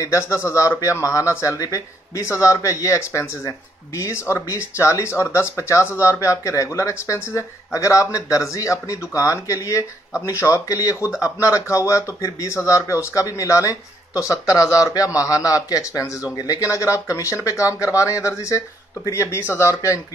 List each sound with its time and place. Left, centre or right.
0.0 s speech: left
16.3 s speech: left
16.6 s speech: left